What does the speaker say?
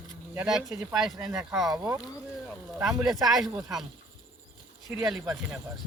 যেটা 1 কেজি পায়েস রেঁধে খাওয়াবো। তা আমি বলেছি আসবো, থাম, সিরিয়ালি পাচ্ছি না ঘর।